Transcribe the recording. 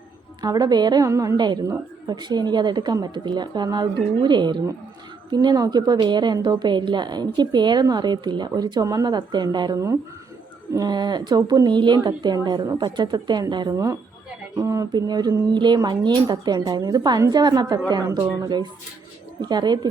അവിടെ വേറെ ഒന്നുണ്ടായിരുന്നു, പക്ഷേ എനിക്കതെടുക്കാൻ പറ്റത്തില്ല, കാരണം അത് ദൂരെയായിരുന്നു. പിന്നെ നോക്കിയപ്പോൾ വേറെ എന്തോ പേരില്ല, എനിക്ക് പേരൊന്നും അറിയത്തില്ല. ഒരു ചുമന്ന തത്തയുണ്ടായിരുന്നു, ചുവപ്പും നീലയും തത്തയുണ്ടായിരുന്നു, പച്ച തത്തയുണ്ടായിരുന്നു, പിന്നെ ഒരു നീലയും മഞ്ഞയും തത്തയുണ്ടായിരുന്നു. ഇത് പഞ്ചവർണ്ണ തത്തയാണെന്ന് തോന്നുന്നു ഗൈസ്, എനിക്കറിയത്തില്ല.